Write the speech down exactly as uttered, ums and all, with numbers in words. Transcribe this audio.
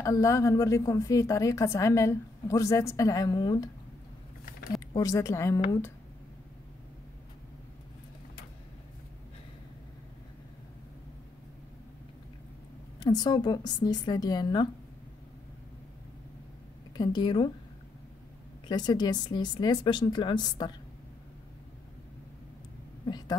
الله غنوريكم فيه طريقة عمل غرزة العمود. غرزة العمود نصوبوا السلسلة ديالنا، كنديروا ثلاثة ديال السلسلات باش نطلعوا للسطر، وحده.